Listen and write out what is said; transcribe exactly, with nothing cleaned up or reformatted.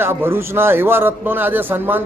આ ભરૂચના એવા રત્નોને આજે સન્માન.